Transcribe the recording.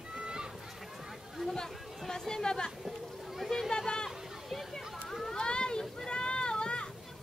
봐봐, 봐봐, 선생님 봐봐. 선생님 봐봐. 와, 이쁘다. 와.